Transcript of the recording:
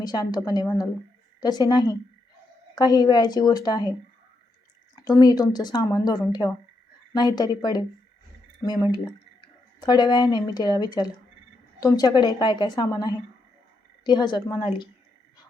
मी शांतपणे म्हणालो. तसे नाही. काही वेळाची गोष्ट आहे. तुम्ही तुमचं सामान धरून ठेवा, नाहीतरी पडेल. मी म्हटलं. थोड्या वेळाने मी तिला विचारलं, तुमच्याकडे काय काय सामान आहे? ती हसत म्हणाली.